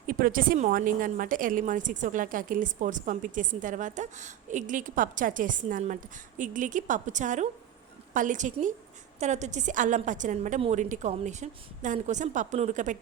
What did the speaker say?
ఇప్పుడు వచ్చేసి మార్నింగ్ అనమాట. Early morning 6 o'clock అఖిల్ని sports పంపించేసిన తర్వాత ఇడ్లీకి పప్పు చారు చేస్తుంది అనమాట. ఇడ్లీకి పప్పుచారు, పల్లి చట్నీ, తర్వాత వచ్చేసి అల్లం పచ్చడి అనమాట. మూడింటి కాంబినేషన్. దానికోసం పప్పును ఉడకపెట్టి.